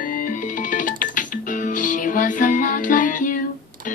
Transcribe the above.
She was a lot like you.